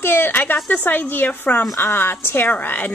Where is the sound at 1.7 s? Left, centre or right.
Left.